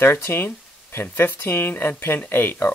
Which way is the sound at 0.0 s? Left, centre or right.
Left.